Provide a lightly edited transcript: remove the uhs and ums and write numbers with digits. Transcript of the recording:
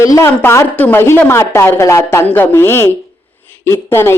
எல்லாம் பார்த்து மகிழ மாட்டார்களா தங்கமே? இத்தனை